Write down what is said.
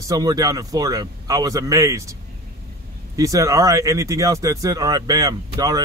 Somewhere down in Florida. I was amazed. He said, all right, anything else? That's it. All right, bam. Dollar.